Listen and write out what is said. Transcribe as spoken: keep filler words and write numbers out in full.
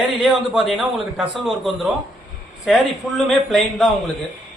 சேரீலேயே வந்து பார்த்தீங்கன்னா உங்களுக்கு டசல் ஒர்க் வந்துடும். சேரீ ஃபுல்லுமே பிளைன் தான் உங்களுக்கு.